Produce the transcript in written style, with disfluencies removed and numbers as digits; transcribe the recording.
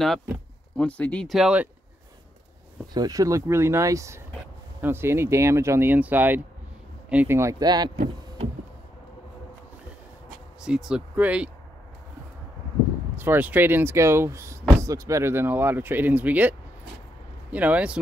Up once they detail it, so it should look really nice. I don't see any damage on the inside, anything like that. Seats look great. As far as trade-ins go, this looks better than a lot of trade-ins we get. You know, and it's